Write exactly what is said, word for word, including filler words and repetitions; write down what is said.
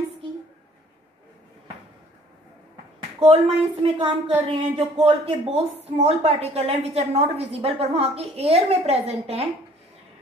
की। Coal mines में काम कर रहे हैं, जो कोल के बहुत स्मॉल पार्टिकल हैं which are not visible, पर वहां की एयर में प्रेजेंट हैं।